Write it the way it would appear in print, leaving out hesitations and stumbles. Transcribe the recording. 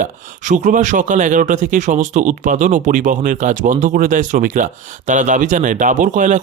শুক্রবার সকাল 11টা থেকে সমস্ত উৎপাদন ও পরিবহনের কাজ বন্ধ করে দেয় শ্রমিকরা। তারা দাবি জানায়, ডাবর কয়লা।